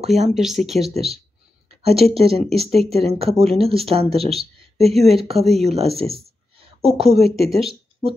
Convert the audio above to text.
Okuyan bir zikirdir. Hacetlerin, isteklerin kabulünü hızlandırır ve huvel kaviyyul aziz. O kuvvetlidir.